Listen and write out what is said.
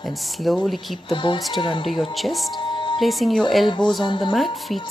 And slowly keep the bolster under your chest, placing your elbows on the mat, feet